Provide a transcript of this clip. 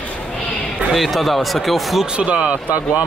Eita, Dallas, isso aqui é o fluxo da Taguá